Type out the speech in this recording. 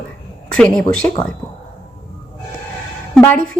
ট্রেনে বসে গল্প। বাড়ি।